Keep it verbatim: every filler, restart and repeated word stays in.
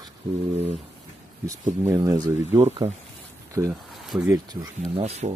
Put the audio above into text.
Из-под майонеза ведерко. Это, поверьте уж мне на слово.